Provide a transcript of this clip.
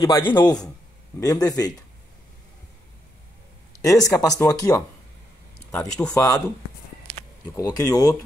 De novo, mesmo defeito. Esse capacitor aqui, ó, tava estufado. Eu coloquei outro.